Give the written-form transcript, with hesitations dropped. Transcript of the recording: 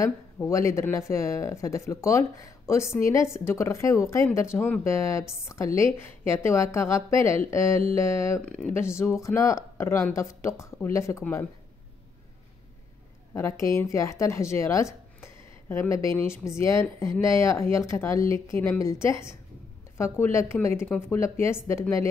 هو اللي درنا في هذا في ال col. والسنينات دوك الرقيقين درتهم بالسقلي يعطيوها ك rappel باش زوقنا الراندا في الطوق ولا في الكمام. راه كاين فيها حتى الحجيرات غير ما باينينش مزيان. هنايا هي القطعة اللي كاينه من التحت، فكل كما قلت لكم في كل pièce درنا.